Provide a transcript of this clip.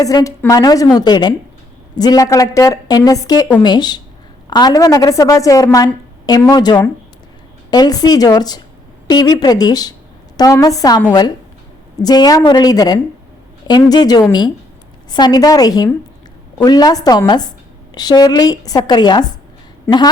President Manoj Moothedan, ജില്ലാ collector NSK Umesh, Aluva നഗരസഭാ chairman MO John, LC George, TV Pratheesh, Thomas Samuel, Jaya Muraleedharan, MJ Jomy, Sanitha Rahim, Ullas Thomas, Shirley Zacharias, Nahas.